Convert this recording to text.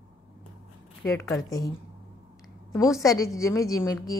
Create करते हैं। तो बहुत सारी चीज़ों में जीमेल की।